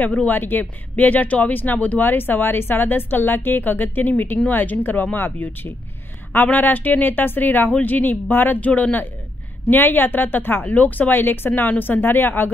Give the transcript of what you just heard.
ફેબ્રુઆરીએ 2024ના બુધવારે સવારે 10:30 કલાકે એક અગત્યની મિટિંગનું આયોજન કરવામાં આવ્યું છે. આપણા રાષ્ટ્રીય નેતા શ્રી રાહુલજીની ભારત જોડો ન્યાય યાત્રા તથા લોકસભા ઇલેક્શનના અનુસંધાને.